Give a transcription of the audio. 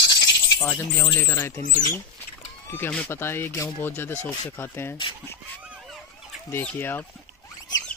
आज हम गेहूं लेकर आए थे इनके लिए, क्योंकि हमें पता है ये गेहूं बहुत ज़्यादा शौक से खाते हैं। देखिए आप।